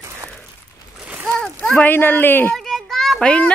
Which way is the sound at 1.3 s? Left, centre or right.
Centre.